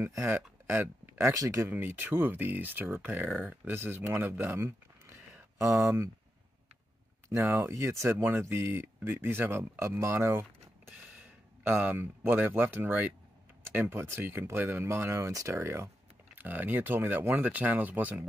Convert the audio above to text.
Had actually given me two of these to repair. This is one of them. Now, he had said one of these have a mono, well, they have left and right input, so you can play them in mono and stereo. And he had told me that one of the channels wasn't